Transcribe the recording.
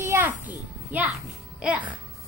Yucky. Yuck. Ugh.